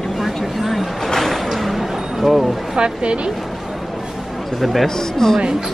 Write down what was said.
Departure time. Oh. 5:30? Is it the best? Oh wait.